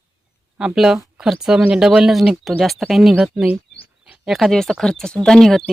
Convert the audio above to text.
आपलं खर्च म्हणजे डबलनंच निघतो, जास्त काही निघत नाही. एखाद्या वेळेस खर्चसुद्धा निघत नाही.